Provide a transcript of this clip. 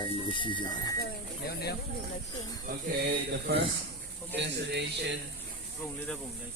ရှိကြတယ်။ Okay, the first destination.